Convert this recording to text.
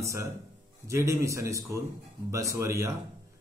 Sir, JD Mission School, Baswariya.